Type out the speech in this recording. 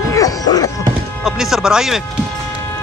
अपनी सरबराही में।